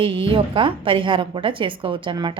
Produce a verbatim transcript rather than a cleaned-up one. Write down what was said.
ఈ యొక్క పరిహారం కూడా చేసుకోవచ్చు అనమాట.